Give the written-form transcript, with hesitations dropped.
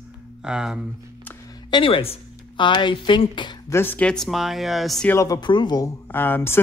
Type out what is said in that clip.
Anyways, I think this gets my seal of approval.